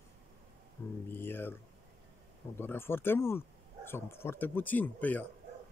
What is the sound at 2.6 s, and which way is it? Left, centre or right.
Speech, centre.